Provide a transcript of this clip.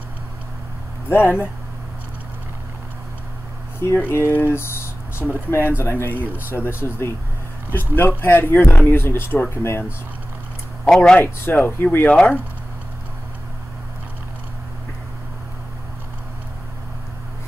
Then here is some of the commands that I'm going to use. So this is the just notepad here that I'm using to store commands. All right, so here we are.